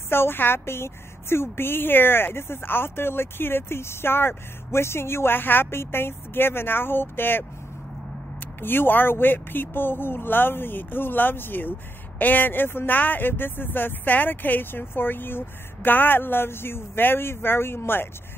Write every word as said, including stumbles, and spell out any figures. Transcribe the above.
So happy to be here. This is author Lakita T. Sharp wishing you a happy Thanksgiving. I hope that you are with people who love you, who loves you. And if not, if this is a sad occasion for you, God loves you very, very much.